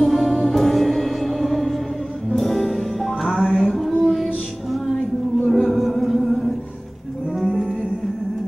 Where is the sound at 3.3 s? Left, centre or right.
Centre.